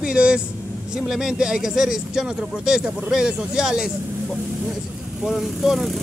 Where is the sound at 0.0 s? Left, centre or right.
Centre.